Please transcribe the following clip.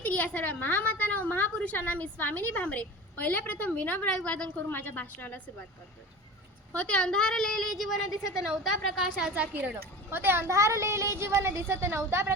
या सर्व महामातांना व महापुरुषांना मी स्वामिनी भामरे पहिले प्रथम विनम्र अभिवादन करून माझ्या भाषणाला सुरुवात करतो. होते अंधार लेले जीवन, दिसत नव्हता प्रकाशाचा किरण. होते अंधार लेले जीवन, दिसत नव्हता.